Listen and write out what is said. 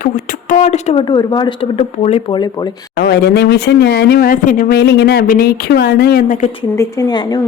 എനിക്ക് ഒരുപാട് ഇഷ്ടപ്പെട്ടു, ഒരുപാട് ഇഷ്ടപ്പെട്ടു. പൊളി പൊളി പൊളി. ഒരു നിമിഷം ഞാനും ആ സിനിമയിൽ ഇങ്ങനെ അഭിനയിക്കുവാണ് എന്നൊക്കെ ചിന്തിച്ച് ഞാനും.